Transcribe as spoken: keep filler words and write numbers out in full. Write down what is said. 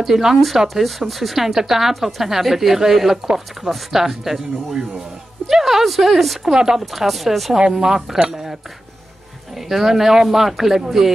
Die lang zat is, want ze schijnt een kater te hebben die redelijk kort qua start is. Het is een ooievaar. Ja, ze is wat dat betreft ze is heel makkelijk. Het is een heel makkelijk dier.